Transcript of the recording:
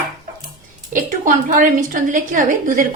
একটু কর্নফ্লাওয়ারের মিশ্রণ দিলে কি হবে, দুধের